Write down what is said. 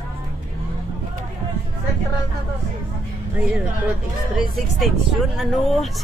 Central na to, sis. Ay, Airport Express Extension, ano?